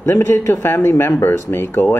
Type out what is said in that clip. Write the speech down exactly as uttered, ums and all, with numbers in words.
Limited to family members may go.